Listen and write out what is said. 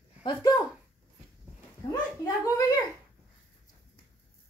Let's go. Come on, you gotta go over here.